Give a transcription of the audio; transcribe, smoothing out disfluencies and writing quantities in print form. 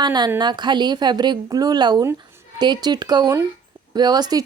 पानांना खाली fabric glue लावून ते चिटकवून व्यवस्थित.